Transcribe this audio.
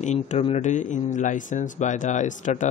Intermediary in license by the